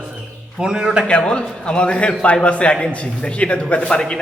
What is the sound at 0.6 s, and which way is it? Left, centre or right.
Speech, centre.